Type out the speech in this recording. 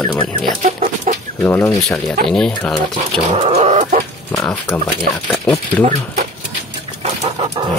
Teman-teman lihat, teman-teman bisa lihat ini lalat hijau. Maaf gambarnya agak ngeblur. Nah,